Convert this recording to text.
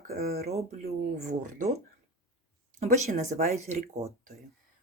Роблю вурду, або ще називають рікоттою.